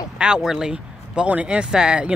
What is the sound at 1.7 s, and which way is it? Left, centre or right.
Speech, right.